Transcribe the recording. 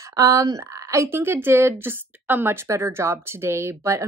I think it did just a much better job today, but